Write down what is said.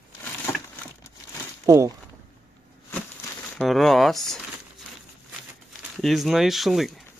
О! Раз. І знайшли.